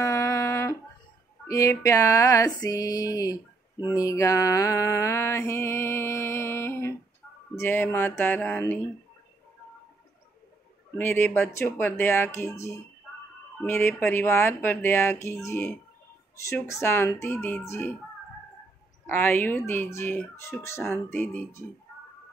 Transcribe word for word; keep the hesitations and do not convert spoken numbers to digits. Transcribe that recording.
ये प्यासी निगाहें। जय माता रानी, मेरे बच्चों पर दया कीजिए, मेरे परिवार पर दया कीजिए, सुख शांति दीजिए, आयु दीजिए, सुख शांति दीजिए।